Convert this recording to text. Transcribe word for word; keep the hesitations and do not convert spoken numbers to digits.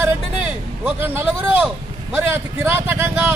రెడ్డిని ఒక నలుగురు మరి అతి కిరాతకంగా.